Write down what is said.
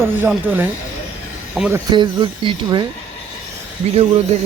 জানতে হলে আমাদের ফেসবুক, ইউটিউবে ভিডিওগুলো দেখে।